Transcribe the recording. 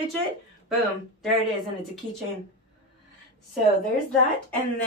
Fidget, boom, there it is, and it's a keychain. So there's that. And